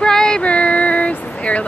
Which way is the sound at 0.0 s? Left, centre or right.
Centre.